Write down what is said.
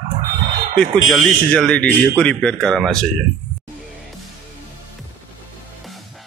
तो इसको जल्दी से जल्दी डीडीए को रिपेयर कराना चाहिए।